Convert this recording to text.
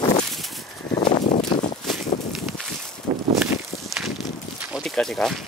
어디까지 가?